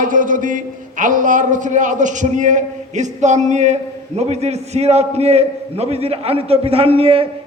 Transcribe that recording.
আজও যদি আল্লাহর রসুলের আদর্শ নিয়ে, ইসলাম নিয়ে, নবীজির সিরাত নিয়ে, নবীজির আনিত বিধান নিয়ে।